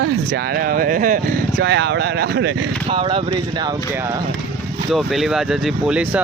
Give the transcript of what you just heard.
જ્યારે હવે ચોય આવડા ના આવડે, હાવડા બ્રિજ ના આવ કે. જો પેલી બાજુ હજી પોલીસ.